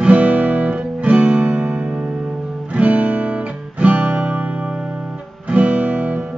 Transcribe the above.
(no speech)